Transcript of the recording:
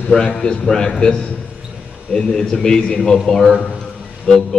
Practice, practice, and it's amazing how far they'll go.